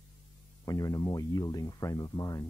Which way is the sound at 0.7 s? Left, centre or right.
Centre.